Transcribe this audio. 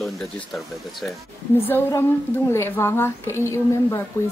Lo in register ve ta che. Mizoram dung leh vanga ka EU member pui.